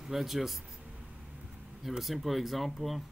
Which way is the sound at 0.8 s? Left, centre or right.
Right.